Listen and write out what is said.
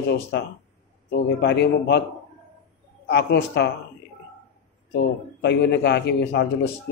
जोश था, तो व्यापारियों में बहुत आक्रोश था। तो कईयों ने कहा कि मशाल जुलूस।